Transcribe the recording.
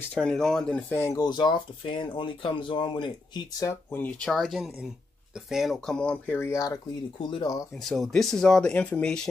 Turn it on, then the fan goes off. The fan only comes on when it heats up, when you're charging, and the fan will come on periodically to cool it off. And so this is all the information.